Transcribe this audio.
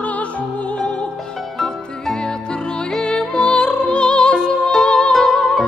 От ветра и мороза.